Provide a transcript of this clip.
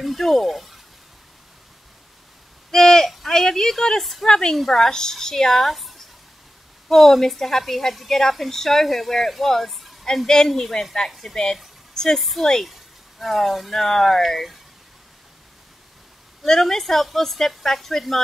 Door. There, hey, have you got a scrubbing brush? She asked. Poor Mr. Happy had to get up and show her where it was, and then he went back to bed to sleep. Oh no. Little Miss Helpful stepped back to admire.